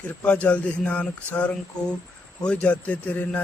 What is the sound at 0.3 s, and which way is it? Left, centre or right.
A man's voice, centre.